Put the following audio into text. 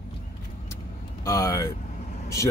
Should